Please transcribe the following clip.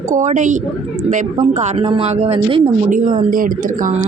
கோடை வெப்பம் காரணமாக வந்து இந்த முடிவை வந்து எடுத்திருக்காங்க.